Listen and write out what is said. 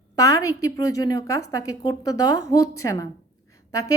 তার একটি প্রয়োজনীয় কাজ তাকে করতে দেওয়া হচ্ছে না, তাকে।